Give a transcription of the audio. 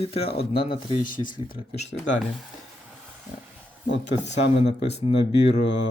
Літра, одна на 3,6 літра. Пішли далі. Ну, те саме написано набір.